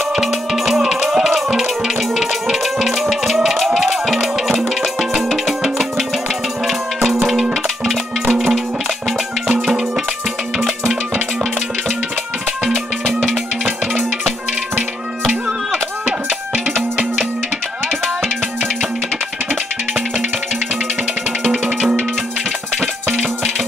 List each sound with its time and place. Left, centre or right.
0.1 s music: centre
10.6 s music: centre
15.7 s music: right
22.8 s music: right